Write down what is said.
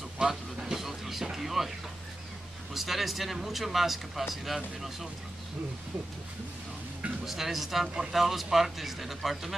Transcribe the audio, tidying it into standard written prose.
O cuatro de nosotros aquí hoy. Ustedes tienen mucho más capacidad de nosotros. ¿No? Ustedes están por todas partes del departamento.